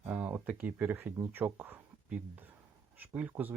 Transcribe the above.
От такий перехідничок під шпильку.